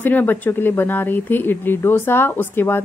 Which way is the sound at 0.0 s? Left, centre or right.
Left.